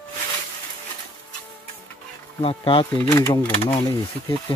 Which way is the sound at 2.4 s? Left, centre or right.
Centre.